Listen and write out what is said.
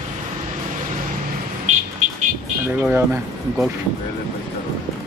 देखो यहाँ में गोल्फ।